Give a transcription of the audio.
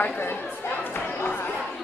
Parker.